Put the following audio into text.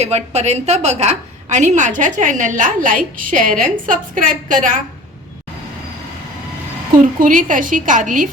शेवटपर्यंत बघा आणि माझ्या चॅनलला like, share and subscribe करा. कुरकुरीत अशी कारली.